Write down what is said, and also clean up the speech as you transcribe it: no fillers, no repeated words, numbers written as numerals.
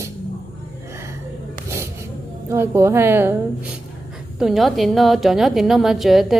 Ôi, kuv hais tus nyob tim no, cov nyob tim no mas tseem tias.